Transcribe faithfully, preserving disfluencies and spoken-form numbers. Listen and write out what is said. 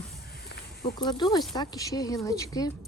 Покладу ось так іще гілочки.